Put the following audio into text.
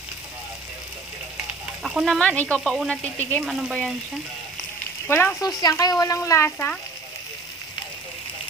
Ako naman, ikaw pa una titikim. Ano ba yan siya? Walang sauce yan, kaya walang lasa.